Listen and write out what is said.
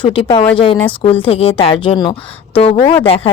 ছুটি পাওয়া যায় না স্কুল থেকে, তার জন্য। তবুও দেখা।